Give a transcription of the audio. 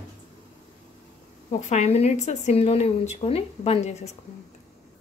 ఒక 5 మినిట్స్ సిమ్లోనే ఉంచుకొని బంద్ చేసేసుకుందాం.